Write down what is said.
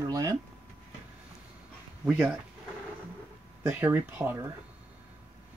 Wonderland. We got the Harry Potter.